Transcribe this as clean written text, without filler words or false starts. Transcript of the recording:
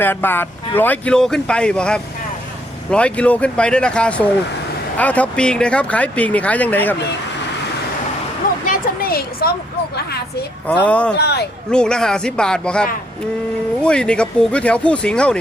8 บาท100 กิโลขึ้นไปบ่ครับ ค่ะ 100 กิโลขึ้นไปได้ราคาส่งเอาถ้าปีกนะครับ ขายปีกนี่ขายยังไงครับเนี่ย ลูกยายชำนี่สองลูกละ50 อ๋อ สองลูกร้อย ลูกละ50 บาทบ่ครับ ค่ะ อุ้ยนี่ก็ปลูกอยู่แถวผู้สิงห์เฮานี่